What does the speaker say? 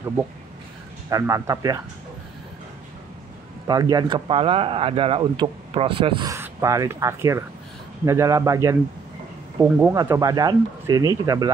Gemuk dan mantap ya. Bagian kepala adalah untuk proses paling akhir. Ini adalah bagian punggung atau badan. Sini kita belah.